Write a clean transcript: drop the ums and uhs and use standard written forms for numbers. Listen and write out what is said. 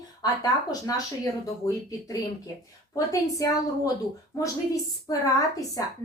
А також нашої родової підтримки. Потенціал роду, можливість спиратися.